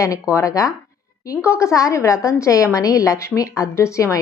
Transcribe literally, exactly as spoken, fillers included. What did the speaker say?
అని కోరగా ఇంకొకసారి వ్రతం చేయమని లక్ష్మి అదృశ్యమై.